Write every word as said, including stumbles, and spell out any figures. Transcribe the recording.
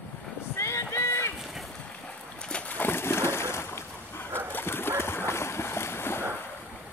Sandy!